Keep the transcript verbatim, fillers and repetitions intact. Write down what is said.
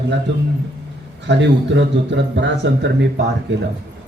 जंगलातून खाली उतरत उतरत बराच अंतर मी पार केलं.